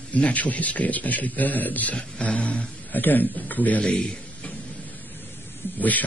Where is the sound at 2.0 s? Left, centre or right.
Left.